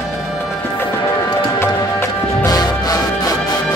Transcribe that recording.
(no speech)